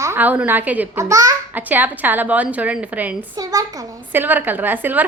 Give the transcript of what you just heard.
అవును, నాకే చెప్పింది. ఆ చేప చాలా బాగుంది చూడండి friends. Silver colour. Silver కలరా? సిల్వర్.